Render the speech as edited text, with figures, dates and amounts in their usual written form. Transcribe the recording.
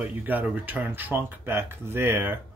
But you got a return trunk back there.